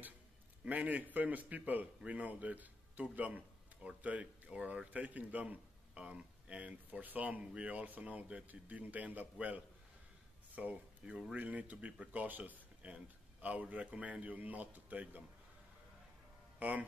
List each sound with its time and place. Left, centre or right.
0.7 s a man's voice: right
10.5 s a man's voice: right
16.5 s speech: right